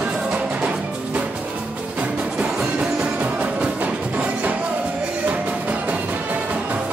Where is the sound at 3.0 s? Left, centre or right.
Right.